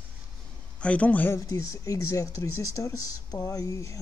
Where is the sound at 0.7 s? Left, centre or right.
Centre.